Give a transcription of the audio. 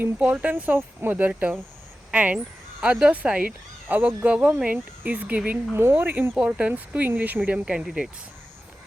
Importance of mother tongue and other side our government is giving more importance to English medium candidates.